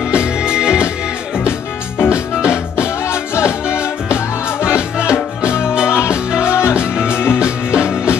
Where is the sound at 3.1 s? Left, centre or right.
Left.